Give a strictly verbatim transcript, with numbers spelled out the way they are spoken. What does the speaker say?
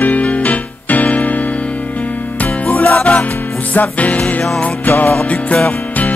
Vous là-bas, vous avez encore du cœur.